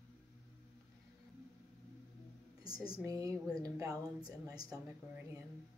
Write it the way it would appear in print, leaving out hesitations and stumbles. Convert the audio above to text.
This is me with an imbalance in my stomach meridian.